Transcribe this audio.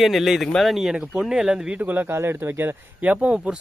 இல்லை, இதுக்கு மேலே நீ எனக்கு பொண்ணு எல்லாம் இந்த வீட்டுக்குள்ளே காலை எடுத்து வைக்காத, எப்போ உன் புருஷன்.